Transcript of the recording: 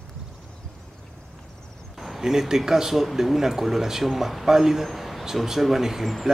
En este caso, de una coloración más pálida, se observan ejemplares.